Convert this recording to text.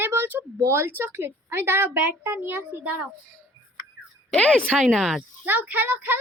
বলছো বল চকলেট? আমি দাঁড়াও, ব্যাটটা নিয়ে আসি, দাঁড়াও। এই সাইনাজ। দাও, খেলো খেলো।